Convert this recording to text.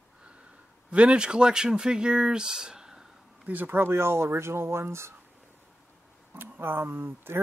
Vintage collection figures. These are probably all original ones.